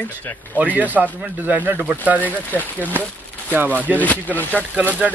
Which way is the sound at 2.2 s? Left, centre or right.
Left.